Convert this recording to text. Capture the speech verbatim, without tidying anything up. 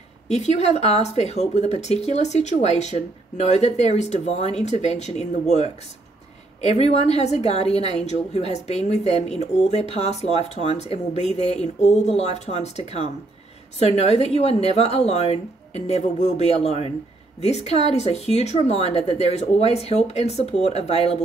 If you have asked for help with a particular situation, know that there is divine intervention in the works. Everyone has a guardian angel who has been with them in all their past lifetimes and will be there in all the lifetimes to come. So know that you are never alone and never will be alone. This card is a huge reminder that there is always help and support available.